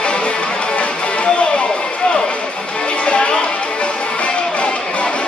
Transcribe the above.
Go，一起来哦！